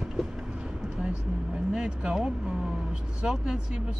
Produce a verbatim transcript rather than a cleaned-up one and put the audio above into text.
Taisnība vai nē, it kā ob, celtniecības.